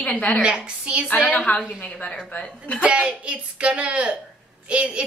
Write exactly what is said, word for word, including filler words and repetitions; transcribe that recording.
Even better. Next season. I don't know how you can make it better, but that it's gonna, it,